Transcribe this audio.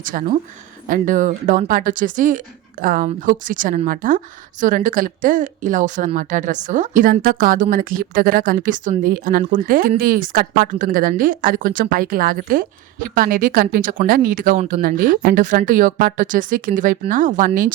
ఇచ్చాను. And down part వచ్చేసి hooks ఇచ్చాను అనమాట. సో రెండు కలిపితే ఇలా వస్తుంది అనమాట డ్రెస్. ఇదంతా కాదు, మనకి హిప్ దగ్గర కనిపిస్తుంది అని అనుకుంటే కింది స్కర్ట్ పార్ట్ ఉంటుంది కదండి, అది కొంచెం పైకి లాగితే హిప్ అనేది కనిపించకుండా నీట్ గా ఉంటుందండి. And front yoke part వచ్చేసి కింది వైపున 1 ఇంచ్.